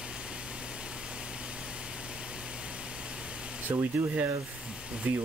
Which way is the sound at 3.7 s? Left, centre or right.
Right.